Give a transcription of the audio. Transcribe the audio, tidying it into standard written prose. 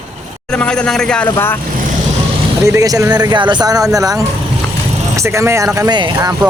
Mga idol ng regalo ba? Bibigay sila ng regalo sa ano na lang. Kasi kami, ano kami,